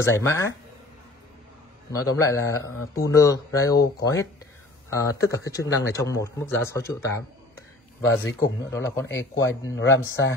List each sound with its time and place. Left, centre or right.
0.2 s speech: centre
1.9 s speech: centre
8.0 s speech: left
8.4 s speech: centre
9.0 s speech: left